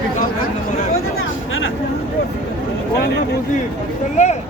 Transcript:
আমরা বুঝি।